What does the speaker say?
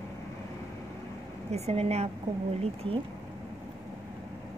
जैसे मैंने आपको बोली थी।